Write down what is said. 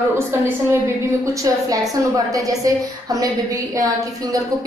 उस कंडीशन में बेबी में कुछ फ्लेक्शन उभरते हैं, जैसे हमने बेबी की फिंगर को।